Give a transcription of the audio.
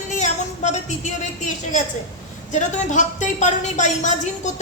এমনভাবে তৃতীয় ব্যক্তি এসে গেছে যেটা তুমি ভাবতেই পারোনি বা ইমাজিন করতে।